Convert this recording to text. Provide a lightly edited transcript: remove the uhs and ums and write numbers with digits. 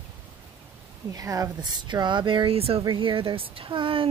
We have the strawberries over here. There's tons.